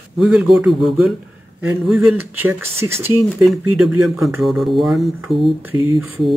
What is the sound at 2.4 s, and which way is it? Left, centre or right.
Speech, centre.